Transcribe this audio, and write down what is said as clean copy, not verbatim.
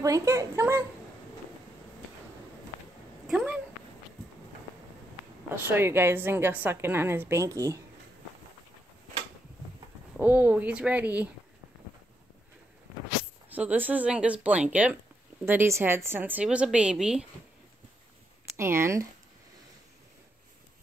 Blanket? Come on. Come on. I'll show you guys Zinga sucking on his binky. Oh, he's ready. So this is Zinga's blanket that he's had since he was a baby. And